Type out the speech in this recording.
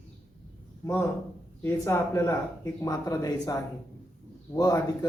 मग एचा आपल्याला एक मात्रा द्यायचा आहे. व अधिक.